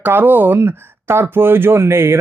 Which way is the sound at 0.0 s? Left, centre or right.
Right.